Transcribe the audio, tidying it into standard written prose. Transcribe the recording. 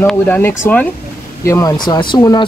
Now with the next one. Yeah man, so as soon as